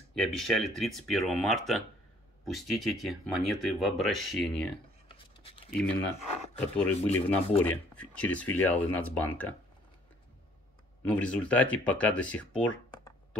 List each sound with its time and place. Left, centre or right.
0.1 s speech: centre
5.0 s writing: centre
5.8 s speech: centre
6.9 s speech: centre
7.9 s speech: centre
11.1 s speech: centre